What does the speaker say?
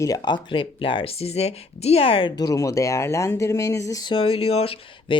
Akrepler, size diğer durumu değerlendirmenizi söylüyor ve